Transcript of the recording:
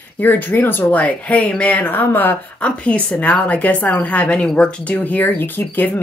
Your adrenals are like, hey man, I'm peacing out. I guess I don't have any work to do here. You keep giving me